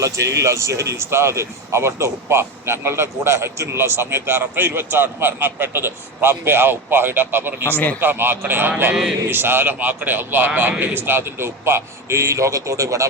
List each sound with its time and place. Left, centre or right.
0.0 s speech: right
7.7 s a man's voice: left
8.0 s a man's voice: right
9.7 s speech: right